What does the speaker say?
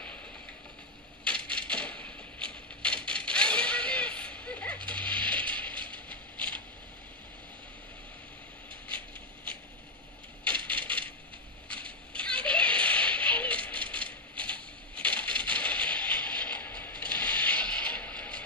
I never miss.